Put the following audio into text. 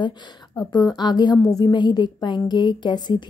अब आगे हम मूवी में ही देख पाएंगे कैसी थी।